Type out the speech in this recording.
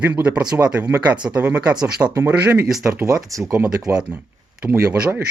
Він буде працювати, вмикатися та вимикатися в штатному режимі і стартувати цілком адекватно. Тому я вважаю,